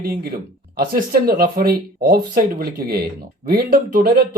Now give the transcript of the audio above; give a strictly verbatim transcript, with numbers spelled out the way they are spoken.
നേടിയെങ്കിലും assistant referee of side വിളിക്കുകയായിരുന്നു. വീണ്ടും തുടരെ.